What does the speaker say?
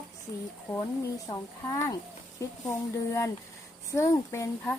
สี่ขนมีสองข้างชิดวงเดือน ซึ่งเป็นพระ